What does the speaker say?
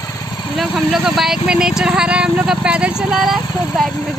हम लोग को बाइक में नहीं चढ़ा रहा है, हम लोग का पैदल चला रहा है, खुद बाइक में।